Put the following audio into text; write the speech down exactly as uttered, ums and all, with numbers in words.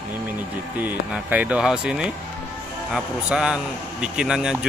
Ini Mini G T. Nah, Kaido House ini nah, perusahaan bikinannya.